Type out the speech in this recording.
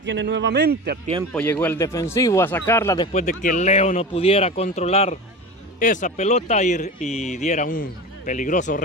Tiene nuevamente a tiempo, llegó el defensivo a sacarla después de que Leo no pudiera controlar esa pelota y diera un peligroso.